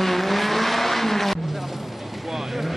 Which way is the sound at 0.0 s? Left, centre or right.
Centre.